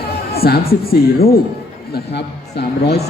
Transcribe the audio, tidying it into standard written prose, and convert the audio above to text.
34 รูปนะครับ